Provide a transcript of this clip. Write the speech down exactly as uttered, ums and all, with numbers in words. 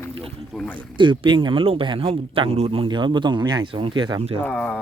เดี๋ยวผมต้นใหม่ เออเปียงให้มันลงไปหันเฮาตั้งดูดหมองเดียวบ่ต้องย้ายสองเทื่อสามเทื่อ อ่า